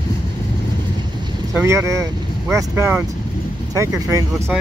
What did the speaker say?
So we got a westbound tanker train, it looks like.